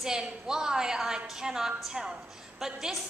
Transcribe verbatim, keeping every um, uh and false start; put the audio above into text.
Why I cannot tell, but this.